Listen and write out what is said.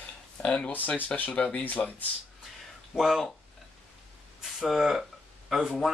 And what's so special about these lights? Well, for over